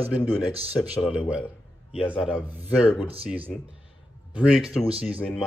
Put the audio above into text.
Has been doing exceptionally well. He has had a very good season, breakthrough season in my